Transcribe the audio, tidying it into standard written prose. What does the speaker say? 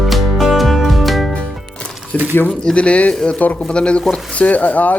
ശരിക്കും ഇതിൽ തുറക്കുമ്പോൾ തന്നെ ഇത് കുറച്ച് ആ